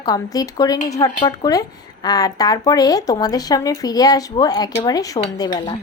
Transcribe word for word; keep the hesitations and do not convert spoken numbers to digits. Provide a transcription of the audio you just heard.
Complete করে নিই ঝটপট করে, আর তারপরে তোমাদের সামনে ফিরে আসবো একেবারে সন্ধেবেলা।